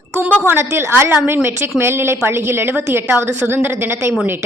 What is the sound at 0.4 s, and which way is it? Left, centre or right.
A woman's voice, right.